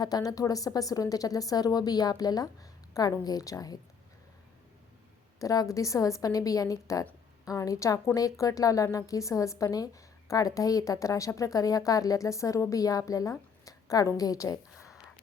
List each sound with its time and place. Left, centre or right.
0.0 s a woman's voice: left
5.4 s a woman's voice: left
13.7 s a sound: left
14.2 s speech: left